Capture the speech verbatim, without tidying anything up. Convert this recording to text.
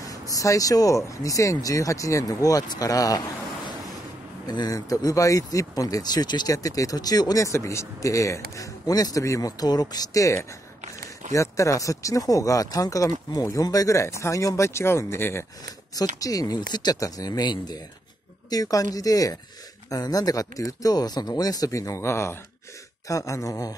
最初、にせんじゅうはちねんのごがつから、うんと、ウーバーイーツ一本で集中してやってて、途中オネストビーして、オネストビーも登録して、やったらそっちの方が単価がもうよんばいぐらい、さん、よんばい違うんで、そっちに移っちゃったんですね、メインで。っていう感じで、あの、なんでかっていうと、そのオネストビーの方が、た、あの、